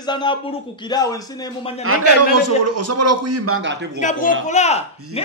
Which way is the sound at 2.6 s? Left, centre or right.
Right.